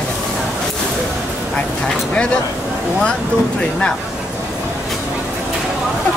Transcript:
I tie together. 1, 2, 3, now.